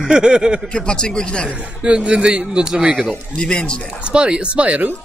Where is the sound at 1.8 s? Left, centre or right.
Centre.